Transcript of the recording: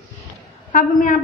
अब मैं यहाँ।